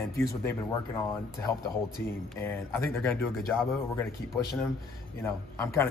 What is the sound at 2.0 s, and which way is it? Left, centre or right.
Speech, centre.